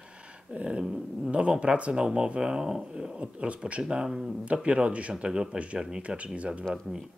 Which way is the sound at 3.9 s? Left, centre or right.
Centre.